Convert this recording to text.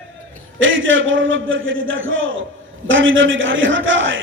এই যে বড় লোকদেরকে যে দেখো দামি দামি গাড়ি হাঁকায়।